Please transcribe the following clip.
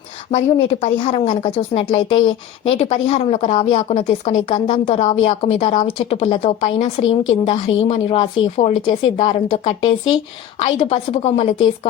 మరియు నేటి పరిహారం కనుక చూసినట్లయితే నేటి పరిహారంలో ఒక రావి ఆకును తీసుకొని గంధంతో రావి ఆకు మీద రావి చెట్టు పుల్లతో పైన శ్రీం కింద హ్రీం అని రాసి ఫోల్డ్ చేసి దారంతో కట్టేసి 5 పసుపు కొమ్మలు తీసుకొని.